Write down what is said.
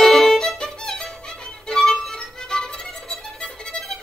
(no speech)